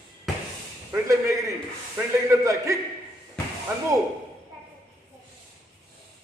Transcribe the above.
Front leg Megiri, front leg inner thigh, kick and move.